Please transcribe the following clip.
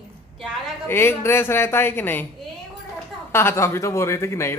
क्या का एक ड्रेस रहता है कि नहीं? हाँ तो अभी तो बोल रहे थे कि नहीं।